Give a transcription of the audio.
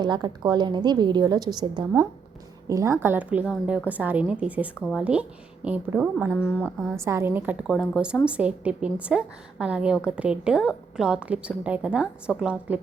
ఎలా కట్టుకోవాలి అనేది వీడియోలో చూసేద్దాము. ఇలా కలర్ఫుల్గా ఉండే ఒక శారీని తీసేసుకోవాలి. ఇప్పుడు మనం శారీని కట్టుకోవడం కోసం సేఫ్టీ పిన్స్, అలాగే ఒక thread, cloth clips ఉంటాయి కదా, so cloth clips.